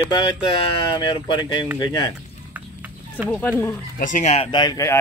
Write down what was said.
Eh bakit meron pa rin kayong ganyan? Subukan mo. Kasi nga, dahil kay